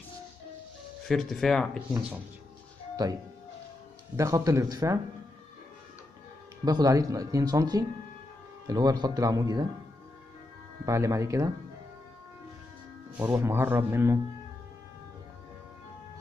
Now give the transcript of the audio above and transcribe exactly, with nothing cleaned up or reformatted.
في ارتفاع اتنين سنتي. طيب ده خط الارتفاع، باخد عليه اتنين سنتي اللي هو الخط العمودي ده، بعلم عليه كده وأروح مهرب منه.